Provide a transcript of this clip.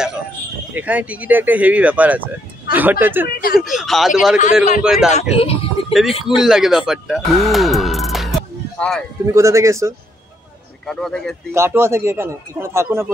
দেখো এখানে টিকিটে একটা হেভি ব্যাপার আছে, ব্যাপারটা হচ্ছে হাত বার করে এরকম করে ডাকে, হেভি কুল লাগে ব্যাপারটা। তুমি কোথা থেকে এসো? কাটোয়া থেকে এসেছি। কাটোয়া থেকে এখানে? এখানে থাকো না?